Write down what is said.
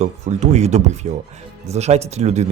ульту і добив його. Залишається три людини.